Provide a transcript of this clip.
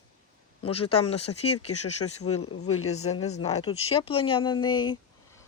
Може, там на Софіївці ще щось вилізе, не знаю. Тут щеплення на неї.